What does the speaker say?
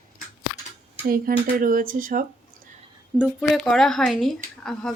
এইখানটায় রয়েছে সব, দুপুরে করা হয়নি।